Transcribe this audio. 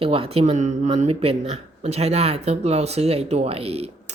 จังหวะที่มันไม่เป็นนะ มันใช้ได้ถ้าเราซื้อไอ้ตัวไอ้